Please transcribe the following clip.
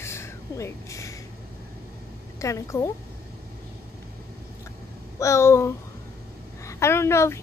Which kind of cool. Well, I don't know if